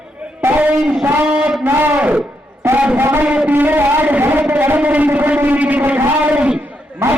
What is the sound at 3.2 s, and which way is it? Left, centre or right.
Speech, right.